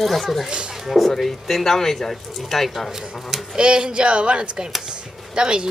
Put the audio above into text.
だそれ。もうそれ1点ダメージは痛いからな。じゃあ罠使います。ダメージ。